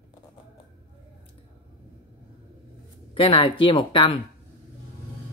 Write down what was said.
Cái này chia 100.